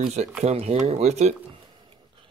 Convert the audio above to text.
That come here with it.